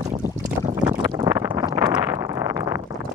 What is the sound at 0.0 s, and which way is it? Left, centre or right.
Boat, right.